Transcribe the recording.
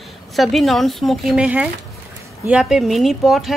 सभी non smoky में है। यहाँ पे मिनी पॉट है।